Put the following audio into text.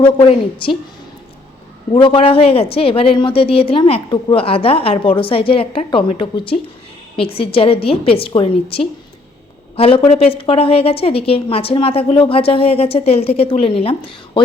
গুঁড়ো করে নিচ্ছি। গুঁড়ো করা হয়ে গেছে। এবার এর মধ্যে দিয়ে দিলাম এক টুকরো আদা আর বড় সাইজের একটা টমেটো কুচি মিক্সির জারে দিয়ে পেস্ট করে নিচ্ছি। ভালো করে পেস্ট করা হয়ে গেছে। এদিকে মাছের মাথাগুলোও ভাজা হয়ে গেছে, তেল থেকে তুলে নিলাম। ওই